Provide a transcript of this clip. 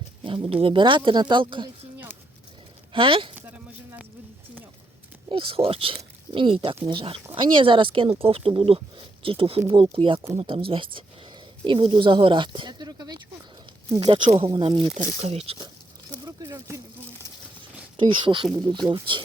Я буду вибирати, Наталка. Буде тіньок. Ге? Зараз може в нас буде тіньок. Як схоче. Мені і так не жарко. А ні, зараз кину кофту буду, чи ту футболку, як воно там зветься. І буду загорати. Дати рукавичку? Для чого вона мені та рукавичка? Щоб руки жовті не були. То і що, що будуть жовті?